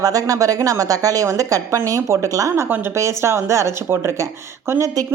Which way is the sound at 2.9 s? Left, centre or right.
Right.